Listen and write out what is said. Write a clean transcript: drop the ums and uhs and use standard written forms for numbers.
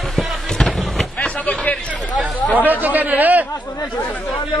Μέσα το χέρι σου. Το δέχεται, ρε.